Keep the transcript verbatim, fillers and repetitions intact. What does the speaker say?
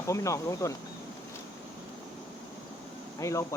ผมพี่น้องลงต้น ไอ้ลองปล่อย